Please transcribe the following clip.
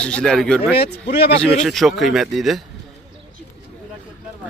Temsilcileri görmek Evet, buraya bakıyoruz. bizim için çok kıymetliydi.